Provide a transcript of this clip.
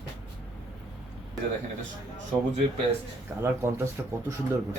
এই যে দেখেন, এটা সবুজের পেস্ট। কালার কন্ট্রাস্টটা কত সুন্দর করছে।